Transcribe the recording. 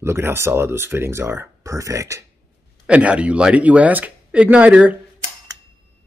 Look at how solid those fittings are. Perfect. And how do you light it, you ask? Igniter.